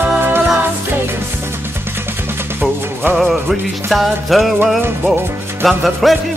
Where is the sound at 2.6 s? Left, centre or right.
Right.